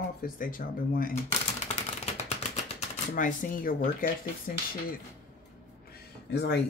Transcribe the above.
Office that y'all been wanting. Somebody seeing your work ethics and shit. It's like,